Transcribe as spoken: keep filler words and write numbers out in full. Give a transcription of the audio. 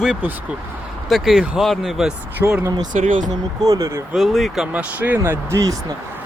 Випуску. Такий гарний весь в чорному серйозному кольорі. Велика машина, дійсно.